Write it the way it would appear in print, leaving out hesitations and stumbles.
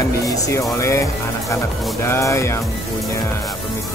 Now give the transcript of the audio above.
Diisi oleh anak-anak muda yang punya pemikiran.